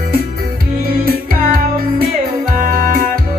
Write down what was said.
Fica ao seu lado.